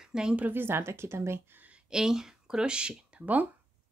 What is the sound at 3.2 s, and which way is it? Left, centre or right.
Speech, right.